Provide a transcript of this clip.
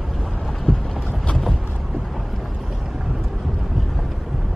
(no speech)